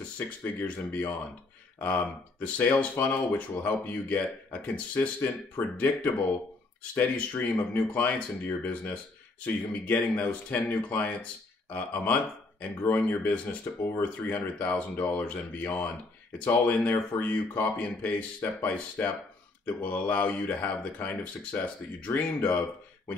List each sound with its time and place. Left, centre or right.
0.4 s speech: left